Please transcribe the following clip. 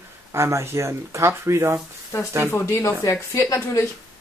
Einmal hier ein Card Reader. Das DVD-Laufwerk fehlt natürlich.